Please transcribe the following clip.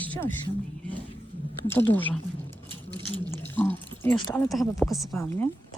38. No to duże. O, jeszcze, ale to chyba pokazywałam, nie?